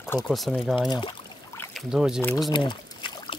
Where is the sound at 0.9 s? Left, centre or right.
Centre.